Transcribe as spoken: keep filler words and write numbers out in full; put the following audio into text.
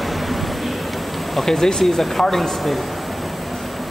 Okay, this is the cutting speed.